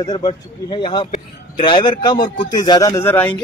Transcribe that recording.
कदर बढ़ चुकी है। यहाँ पे ड्राइवर कम और कुत्ते ज्यादा नजर आएंगे।